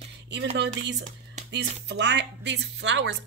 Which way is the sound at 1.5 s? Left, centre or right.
Right.